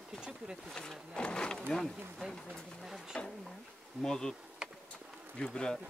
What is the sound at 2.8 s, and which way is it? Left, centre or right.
Speech, centre.